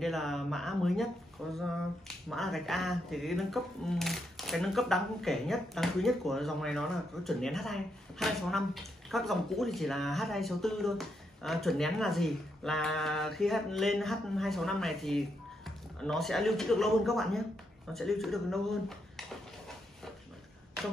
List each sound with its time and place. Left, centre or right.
0.0 s speech: centre